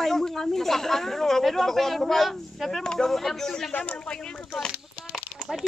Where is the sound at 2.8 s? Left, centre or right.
Left.